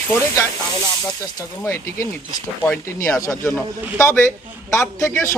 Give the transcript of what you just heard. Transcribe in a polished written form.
সরে যায় তাহলে আমরা চেষ্টা করবো এটিকে নির্দিষ্ট পয়েন্টে নিয়ে আসার জন্য। তবে তার থেকে।